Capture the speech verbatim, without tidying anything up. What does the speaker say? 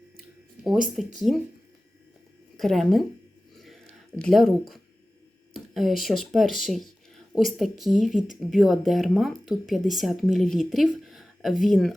Ось такі креми для рук. Що ж, перший ось такий від Bioderma, тут п'ятдесят мілілітрів. Він